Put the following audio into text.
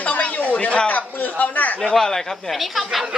เขาไม่อยู่เดี๋ยวจับมือเขาน่ะ เรียกว่าอะไรครับเนี่ย อันนี้ข้าวผัด